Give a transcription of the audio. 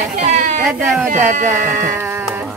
Dadah, dadah.